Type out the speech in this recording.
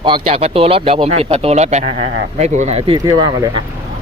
ออกจากประตูรถเดี๋ยวผมปิดประตูรถไป ไม่ถูกไหนพี่ว่ามาเลยอ่ะ